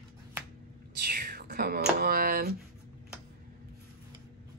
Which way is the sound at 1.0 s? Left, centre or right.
Right.